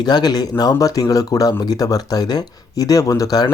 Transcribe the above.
ಈಗಾಗಲೇ ನವೆಂಬರ್ ತಿಂಗಳು ಕೂಡ ಮುಗಿತಾ ಬರ್ತಾ ಇದೆ. ಇದೇ ಒಂದು ಕಾರಣ.